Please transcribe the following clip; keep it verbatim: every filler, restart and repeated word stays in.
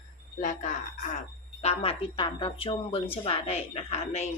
และก็อ่าสามารถติดตามรับชมเบิงฉบาได้นะคะ ใน